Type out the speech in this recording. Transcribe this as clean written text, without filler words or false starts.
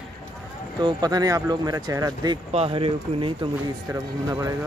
तो पता नहीं आप लोग मेरा चेहरा देख पा रहे हो कि नहीं, तो मुझे इस तरफ घूमना पड़ेगा।